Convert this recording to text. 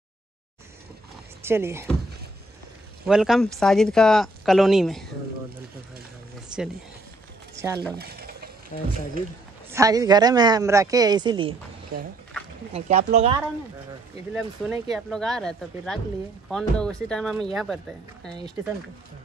चलिए welcome Sajid का colony में। चलिए चल लोग। साजिद घर में है, हम रखे हैं इसीलिए। क्या है कि आप लोग आ रहे हैं ना, इसलिए हम सुने कि आप लोग आ रहे हैं तो फिर रख लिए फ़ोन। तो उसी टाइम हम यहाँ पर थे स्टेशन पे।